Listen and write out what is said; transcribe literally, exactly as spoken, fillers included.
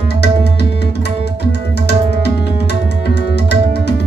(no speech)